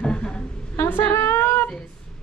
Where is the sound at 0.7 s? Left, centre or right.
Left.